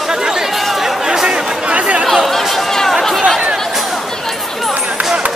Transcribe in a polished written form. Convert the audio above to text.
자세 낮춰.